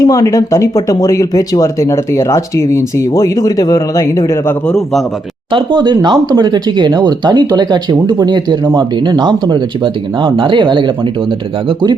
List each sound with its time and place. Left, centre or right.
0.0 s speech: left
5.5 s speech: right